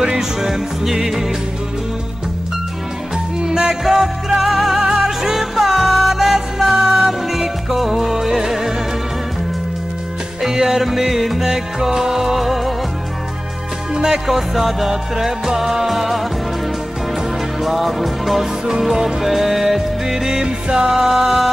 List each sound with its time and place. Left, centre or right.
0.0 s music: centre
3.4 s music: centre
3.8 s music: centre
4.7 s music: centre
10.5 s music: centre
14.0 s music: centre
17.6 s music: centre
20.6 s music: right
20.9 s music: centre